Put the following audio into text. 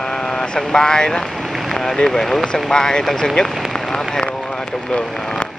Sân bay đó, đi về hướng sân bay Tân Sơn Nhất đó, theo trục đường.